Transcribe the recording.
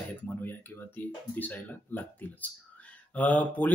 आहेत म्हणूया किंवा ती दिसायला लागतीलच. पोलीस.